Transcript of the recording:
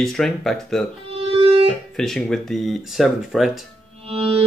G string, back to the, finishing with the 7th fret.